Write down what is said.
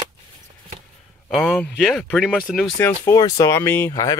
Yeah, pretty much the new Sims 4. So, I mean, I haven't